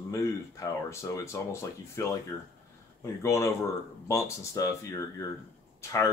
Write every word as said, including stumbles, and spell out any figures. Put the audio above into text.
Smooth power, so it's almost like you feel like you're, when you're going over bumps and stuff, your, your tires.